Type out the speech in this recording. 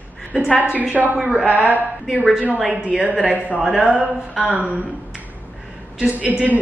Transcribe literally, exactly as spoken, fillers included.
The tattoo shop we were at, the original idea that I thought of, um, just it didn't.